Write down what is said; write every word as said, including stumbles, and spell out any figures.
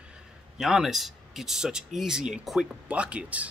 Giannis gets such easy and quick buckets.